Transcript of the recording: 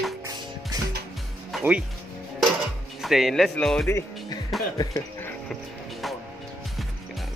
Uy! Stainless, Lodi.